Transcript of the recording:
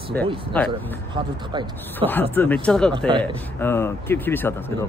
すごいですね。はい。それハードル高いな。そう、めっちゃ高くて、うん、厳しかったんですけど。